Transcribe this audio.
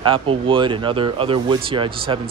Apple wood and other woods here I just haven't